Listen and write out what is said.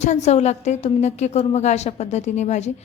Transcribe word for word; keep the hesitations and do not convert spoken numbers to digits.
छान चव लागते. तुम्ही नक्की करून बघा अशा पद्धतीने भाजी.